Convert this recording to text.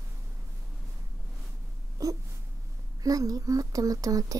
え、何？待って待って待って。